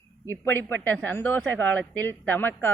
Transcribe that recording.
இப்படிப்பட்ட சந்தோஷ காலத்தில் தமக்காக.